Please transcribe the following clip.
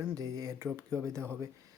যে এয়ারড্রপ কীভাবে দেওয়া হবে।